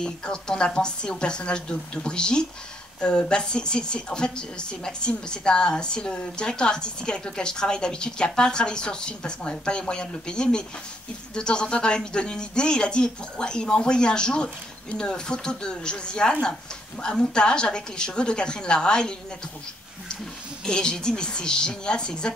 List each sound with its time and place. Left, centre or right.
0.0 s a woman's voice: centre
20.6 s a woman's voice: centre